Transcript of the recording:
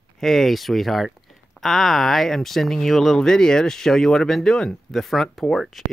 Hey, sweetheart. I am sending you a little video to show you what I've been doing. The front porch.